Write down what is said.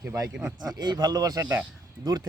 ভাইকে দিচ্ছি। এই ভালোবাসাটা দূর।